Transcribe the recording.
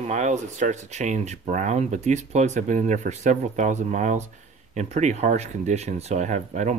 Miles, it starts to change brown, but these plugs have been in there for several thousand miles in pretty harsh conditions, so I don't